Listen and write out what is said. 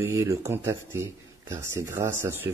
Veuillez le contacter car c'est grâce à ce